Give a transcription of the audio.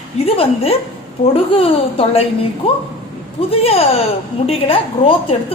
இது வந்து பொடுகு தொல்லை நீக்கும், புதிய முடிகளை க்ரோத் எடுத்து.